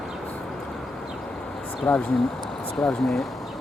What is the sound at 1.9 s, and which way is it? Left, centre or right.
Speech, left.